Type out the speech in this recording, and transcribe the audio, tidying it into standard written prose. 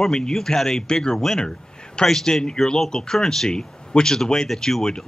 You've had a bigger winner priced in your local currency, which is the way that you would